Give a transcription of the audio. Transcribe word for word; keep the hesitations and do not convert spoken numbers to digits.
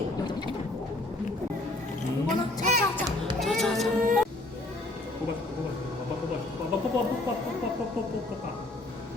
어머나, 자, 자, 자, 자, 자, 자. 뽑아줄게, 뽑아줄게. 아빠 뽑아줄게. 아빠 뽑아, 뽑아, 뽑아, 뽑아, 뽑아, 뽑아.